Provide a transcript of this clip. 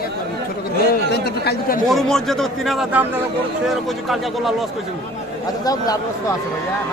ছোট করে। গরু মর যেত 3000 দাম দেবে, গরু ছেড়ে কইছি কালকে গোলা লস কইছি। আচ্ছা যাও, লাভ লস তো আছে ভাইয়া।